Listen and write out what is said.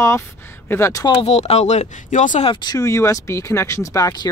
Off. We have that 12-volt outlet. You also have two USB connections back here.